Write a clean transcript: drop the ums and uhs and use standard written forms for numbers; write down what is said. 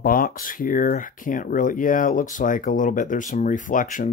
Box here, can't really, yeah, it looks like a little bit, there's some reflection.